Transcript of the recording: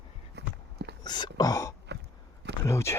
O, ludzie.